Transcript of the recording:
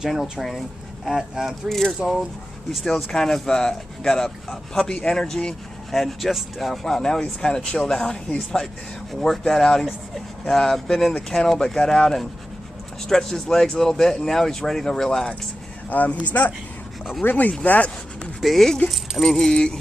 General training. At 3 years old, he still's kind of got a puppy energy, and just, wow, now he's kind of chilled out. He's like worked that out. He's been in the kennel, but got out and stretched his legs a little bit, and now he's ready to relax. He's not really that big. I mean, he